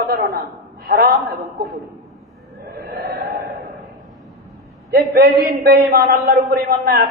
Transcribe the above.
প্রতারণা, হারাম এবং কুফরি। যে বেদিন বেঈমান, আল্লাহর উপর ঈমান নাই।